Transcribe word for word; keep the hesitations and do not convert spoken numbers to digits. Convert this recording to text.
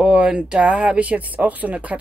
Und da habe ich jetzt auch so eine